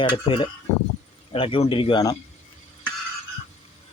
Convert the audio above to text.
അടുപ്പിൽ ഇളക്കിക്കൊണ്ടിരിക്കുകയാണ്.